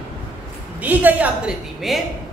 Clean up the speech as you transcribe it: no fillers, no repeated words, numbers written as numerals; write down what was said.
दी गई आकृति में।